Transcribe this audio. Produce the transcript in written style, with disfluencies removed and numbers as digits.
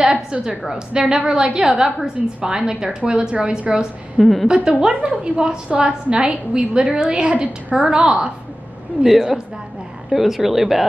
The episodes are gross. They're never like, yeah, that person's fine. Like their toilets are always gross. But the one that we watched last night, we literally had to turn off because it was that bad. It was really bad.